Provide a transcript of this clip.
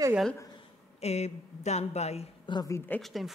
Done by Ravid Eckstein.